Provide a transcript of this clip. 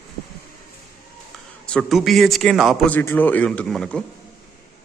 So 2 BHK and ఆపోజిట్లో ఇది ఉంటుంది మనకు.